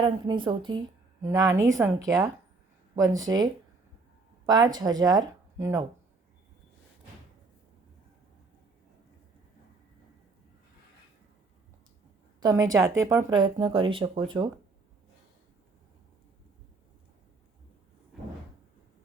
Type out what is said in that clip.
અંકની સૌથી નાની સંખ્યા બનશે 5009. તમે જાતે પણ પ્રયત્ન કરી શકો છો.